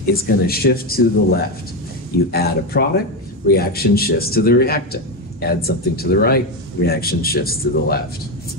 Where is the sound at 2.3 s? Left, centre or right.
Left.